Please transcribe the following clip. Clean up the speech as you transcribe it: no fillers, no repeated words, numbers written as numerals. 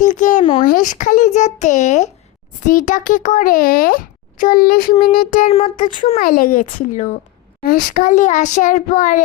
থেকে মহেশখালী যেতে সিটাকে করে 40 মিনিটের মতো সময় লেগেছিল। মহেশখালী আসার পরে।